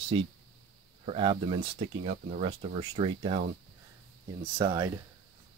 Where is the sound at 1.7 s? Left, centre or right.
Right.